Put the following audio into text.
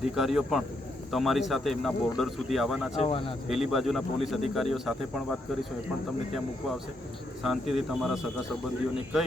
અધિકારીઓ પણ તમારી સાથે એમના બોર્ડર સુધી આવવાના છે. પેલી બાજુના પોલીસ અધિકારીઓ સાથે પણ વાત કરીશું, એ પણ તમને ત્યાં મૂકવા આવશે. શાંતિથી તમારા સગા સંબંધીઓને કહી.